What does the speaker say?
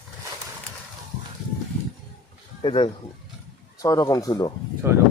এটা 6 রকম ছিল। 6 রকম।